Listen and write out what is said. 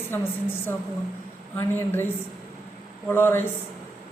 நம்ம செஞ்சு சாப்பிட்லாம். Onion rice, pulao rice.